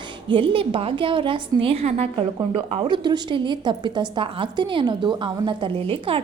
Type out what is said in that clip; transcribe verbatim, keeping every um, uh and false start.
ಎಲ್ಲಿ ಭಾಗ್ಯ ಅವರ ಸ್ನೇಹನ ಕಳ್ಕೊಂಡು ಅವ್ರ ದೃಷ್ಟಿಲಿ ತಪ್ಪಿತಸ್ಥ ಆಗ್ತೀನಿ ಅನ್ನೋದು ಅವನ ತಲೆಯಲ್ಲಿ ಕಾಡ್ತಾ.